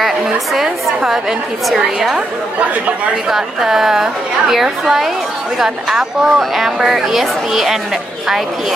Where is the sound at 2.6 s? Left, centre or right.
Right.